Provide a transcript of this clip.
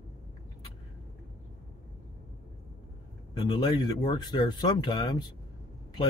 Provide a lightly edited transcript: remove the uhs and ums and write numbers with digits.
And the lady that works there sometimes